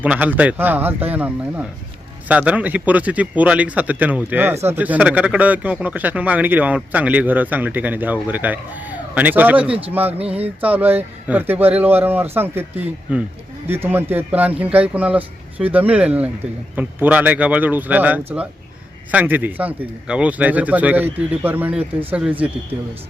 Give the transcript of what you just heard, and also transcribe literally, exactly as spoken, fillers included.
पुन्हा हलता येत हा, हलता येणार नाही ना. साधारण ही परिस्थिती पूर आली की सातत्यानं होते. हा, सातत्यानं. म्हणजे सरकारकडं किंवा कोणा शासनाने मागणी केली आम्हाला चांगली घरं चांगल्या ठिकाणी द्या वगैरे काय अनेक वर्ष चालू आहे त्यांची मागणी ही चालू आहे. प्रत्येक बारीला वारंवार सांगतात ती, हम्म. देतो म्हणतात, पण आणखीन काही कुणाला सुविधा मिळेल नाही त्याच्या. पण पूर आलाय, गबाळ तेवढं उचलायला हा, उचला सांगते ती. सांगते ती. गबाळ उचलायचं ते सोय नगरपालिका येते, डिपार्टमेंट येते, सगळेच येते त्यावेळेस.